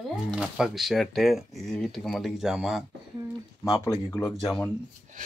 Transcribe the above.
அப்பாவுக்கு ஷர்ட்டு, இது வீட்டுக்கு மல்லிகை ஜாமான், மாப்பிள்ளைக்கு குலோப் ஜாமுன்.